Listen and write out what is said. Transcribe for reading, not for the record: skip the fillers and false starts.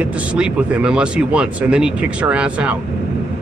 To sleep with him unless he wants, and then he kicks her ass out.